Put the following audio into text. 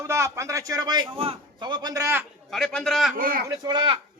14, 1500 रुपये, 15.25, 15.5, 5.75.